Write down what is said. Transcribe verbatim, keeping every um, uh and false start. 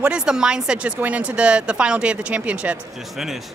What is the mindset just going into the, the final day of the championships? Just finish.